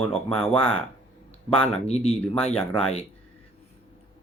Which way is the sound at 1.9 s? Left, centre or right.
Left.